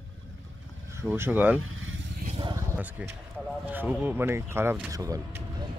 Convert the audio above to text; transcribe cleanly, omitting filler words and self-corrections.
শুভ সকাল। আজকে শুভ মানে খারাপ সকাল।